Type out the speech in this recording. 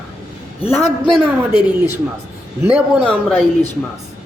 লাগবে না আমাদের ইলিশ মাছ, নেব না আমরা ইলিশ মাছ।